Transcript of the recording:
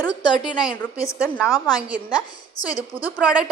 வெறும் 39 ருபீஸ்க்கு தான் நான் வாங்கியிருந்தேன். ஸோ இது புது ப்ராடக்ட்.